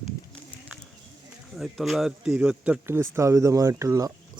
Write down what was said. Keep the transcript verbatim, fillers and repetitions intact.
ആയിരത്തി തൊള്ളായിരത്തി ഇരുപത്തെട്ടിൽ സ്ഥാപിതമായിട്ടുള്ള.